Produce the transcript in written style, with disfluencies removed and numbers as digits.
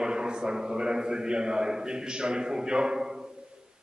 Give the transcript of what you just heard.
Magyarországot a Velencei Biennálén képviselni fogja.